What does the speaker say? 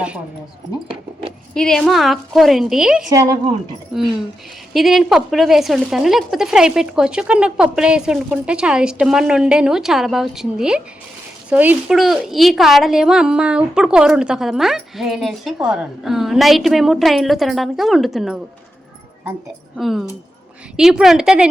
కూర చేసుకుని. ఇదేమో ఆకుకూర అండి. చాలా బాగుంటుంది. ఇది నేను పప్పులో వేసి వండుతాను, లేకపోతే ఫ్రై పెట్టుకోవచ్చు. కానీ నాకు పప్పులో వేసి వండుకుంటే చాలా ఇష్టం. మొన్న వండాను, చాలా బాగా వచ్చింది. సో ఇప్పుడు ఈ కాడలేమో అమ్మ ఇప్పుడు కూర వండుతావు కదమ్మా? వేలేసి కూర వండుతాం. నైట్ మేము ట్రైన్లో తినడానికి వండుతున్నావు. అంతే. ఇప్పుడు వండితే అది.